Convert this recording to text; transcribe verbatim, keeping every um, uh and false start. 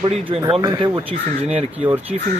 बड़ी जो इन्वॉल्वमेंट है वो चीफ इंजीनियर की, और चीफ।